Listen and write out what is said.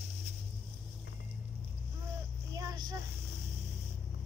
Ну, я же.